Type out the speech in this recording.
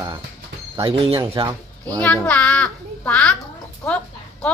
Tại nguyên nhân sao? Nguyên nhân là bà có.